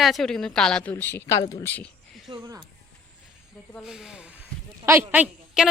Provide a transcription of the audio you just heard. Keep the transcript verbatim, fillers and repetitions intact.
আছে, ওটা কিন্তু কালা তুলসী, কালো তুলসী। এই এই কেন?